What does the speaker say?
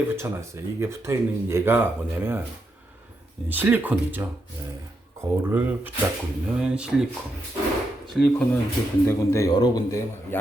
붙여놨어요. 이게 붙어있는 얘가 뭐냐면 실리콘이죠. 예, 거울을 붙잡고 있는 실리콘. 실리콘은 이렇게 군데군데 여러 군데.